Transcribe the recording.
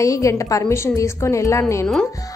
గంట పర్మిషన్ తీసుకొని వెళ్ళాను నేను.